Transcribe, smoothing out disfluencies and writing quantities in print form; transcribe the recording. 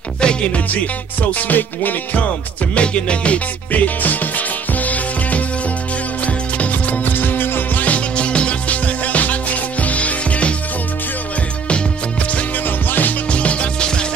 Faking legit, so slick when it comes to making the hits, bitch.